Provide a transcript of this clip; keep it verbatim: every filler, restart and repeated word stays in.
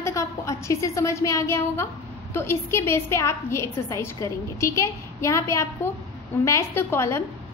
तक आपको अच्छे से समझ में आ गया होगा। तो इसके बेस पे आप ये एक्सरसाइज करेंगे, ठीक है। यहाँ पे आपको match the column.